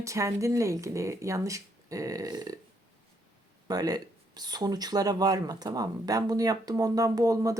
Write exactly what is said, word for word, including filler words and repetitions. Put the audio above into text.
Kendinle ilgili yanlış e, böyle sonuçlara varma, tamam mı? Ben bunu yaptım, ondan bu olmadı.